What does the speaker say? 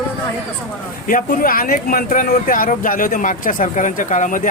आहेत असं मला वाटतं. यापूर्वी अनेक मंत्र्यांवरती आरोप झाले होते मागच्या सरकारांच्या काळामध्ये.